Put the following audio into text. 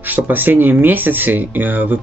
Что последние месяцы вы.